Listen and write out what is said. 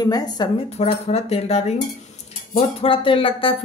मैं सब में थोड़ा थोड़ा तेल डाल रही हूँ, बहुत थोड़ा तेल लगता है।